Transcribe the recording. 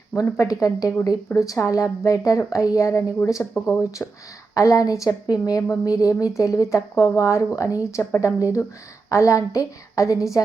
మునుపటి కంటే కూడా ఇప్పుడు చాలా బెటర్ అయ్యారని కూడా చెప్పుకోవచ్చు. అలా అని చెప్పి మేము మీరేమీ తెలివి తక్కువ వారు అని చెప్పడం లేదు. అలా అంటే అది నిజం.